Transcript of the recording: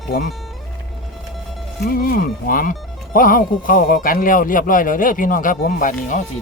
ผม หอมพอเฮาคลุกเข้ากันแล้วเรียบร้อยแล้วเด้อพี่น้องครับผมบัดนี้เฮาสิ